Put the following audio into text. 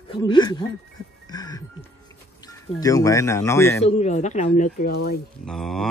Không biết gì hết. Chứ không phải là nói em. Xuân rồi bắt đầu nực rồi. Đó.